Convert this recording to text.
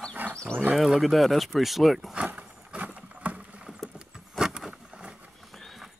Oh yeah, look at that. That's pretty slick.